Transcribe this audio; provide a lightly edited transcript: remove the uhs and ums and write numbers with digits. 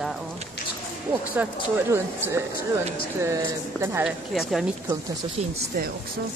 Och också att runt den här kreativa mittpunkten så finns det också.